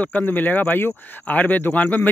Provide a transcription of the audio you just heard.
कंद मिलेगा भाइयों, आयुर्वेद दुकान पर।